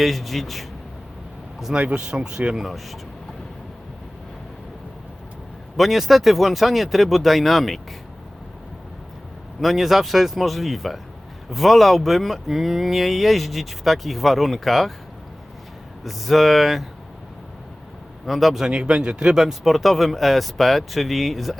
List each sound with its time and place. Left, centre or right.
0.0 s speech: centre
1.7 s speech: centre
2.6 s speech: centre
5.7 s speech: centre
9.6 s speech: centre
16.0 s speech: centre
18.3 s speech: centre
18.6 s speech: centre